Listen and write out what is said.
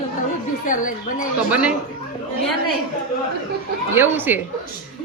તો બને એવું છે.